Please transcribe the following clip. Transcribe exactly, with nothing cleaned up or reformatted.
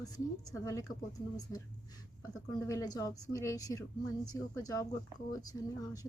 చదవలేకపోతున్నాం sir. పదకొండు వేల jobs మీరు వేసిర్రు, మంచిగా ఒక జాబ్ కొట్టుకోవచ్చు అని ఆశ.